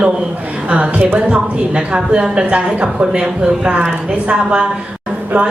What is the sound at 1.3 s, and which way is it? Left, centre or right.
A woman's voice, right.